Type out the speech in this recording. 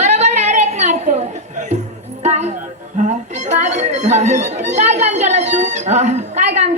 बरोबर डायरेक्ट मारतो. काय? हा? काय? काय? काय काम केलं तू? हा? काय काम?